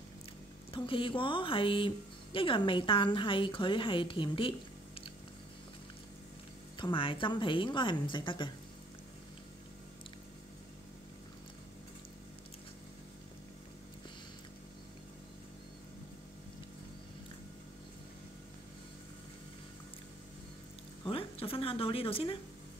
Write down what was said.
同奇異果係一樣味，但係佢係甜啲，同埋浸皮應該係唔食得嘅。好啦，就分享到呢度先啦。